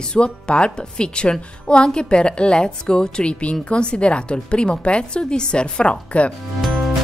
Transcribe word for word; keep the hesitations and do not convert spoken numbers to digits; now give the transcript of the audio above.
Suo Pulp Fiction o anche per Let's Go Tripping, considerato il primo pezzo di surf rock.